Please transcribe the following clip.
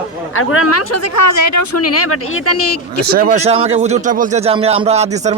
আর ঘোড়ার মাংস যে খাওয়া যায় এটাও শুনি নাই, বাট এটা নিয়ে সে বয়সে আমাকে হুজুরটা বলছে যে আমরা হাদিসের।